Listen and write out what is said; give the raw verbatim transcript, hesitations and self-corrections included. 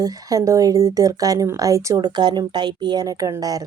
എന്തോ എഴുതി തീർക്കാനും അയച്ചു കൊടുക്കാനും ടൈപ്പ് ചെയ്യാനൊക്കെ ഉണ്ടായിരുന്നു.